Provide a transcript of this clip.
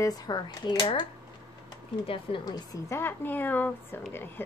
Is her hair. You can definitely see that now. So I'm going to hit